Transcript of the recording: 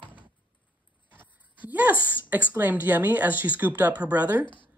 Yes, exclaimed Yemmy as she scooped up her brother.